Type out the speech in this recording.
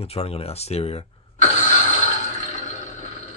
It's running on our stereo.